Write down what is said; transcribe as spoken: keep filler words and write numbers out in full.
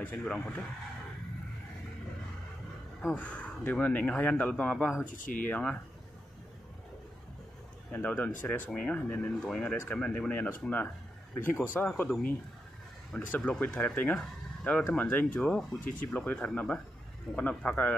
Isen kurang kote. Oh, de mana neng hayan dal bang apa chichi anga. Yang daw dan serius songenga nen nen doenga res kamen de mana yana sungna. Bini kosa ko dongi. Ondisa blok with tharetenga. Daw te manjaing jo kuchichi block with tharna ba. Ungkana phaka.